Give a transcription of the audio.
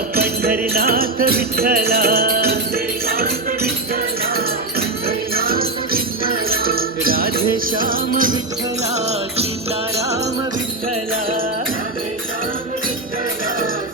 Pandharinath Vitthala. Radhe Shyam Vitthala, Sitaram Vitthala.